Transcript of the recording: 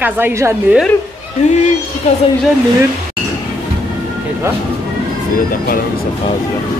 Casar em janeiro? Ih, casar em janeiro. Você já tá parando essa fase já.